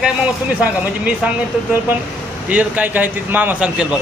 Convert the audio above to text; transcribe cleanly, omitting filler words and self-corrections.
काय मामा तुम्ही सांगा, म्हणजे मी सांगतो तर पण त्याच्यात काय काय ते मामा सांगतील बघा.